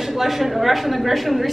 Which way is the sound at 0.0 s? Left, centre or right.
Centre.